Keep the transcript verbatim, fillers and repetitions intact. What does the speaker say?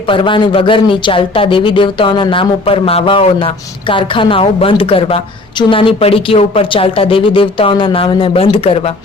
પરવાની વગરની ચાલતા દેવી દેવતાઓના નામ ઉપર માવાઓના કારખાનાઓ બંધ કરવા, ચૂનાની પડીકીઓ ઉપર ચાલતા દેવી દેવતાઓના નામને બંધ કરવા.